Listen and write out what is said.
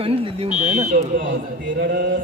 लिहून द्या ना. 13.